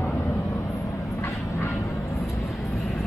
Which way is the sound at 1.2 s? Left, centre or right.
Left.